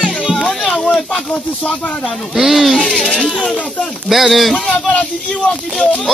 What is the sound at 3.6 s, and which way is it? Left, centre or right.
Speech, left.